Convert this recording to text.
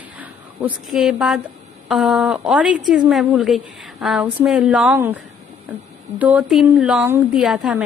उसके बाद और एक चीज़ मैं भूल गई, उसमें लौंग, 2-3 लौंग दिया था।